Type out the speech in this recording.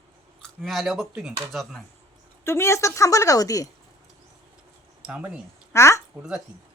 मी आल्यावर बघतो की कसं जात नाही. तुम्ही येस तर थांबल का होती? थांब नाही. हा. कुठं जाती?